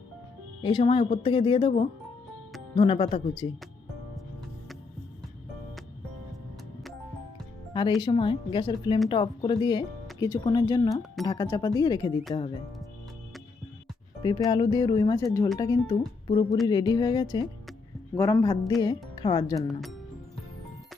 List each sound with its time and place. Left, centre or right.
0.6 s speech: centre
7.7 s music: centre
8.0 s speech: centre
14.2 s speech: centre
17.7 s music: centre
19.1 s speech: centre
19.6 s speech: centre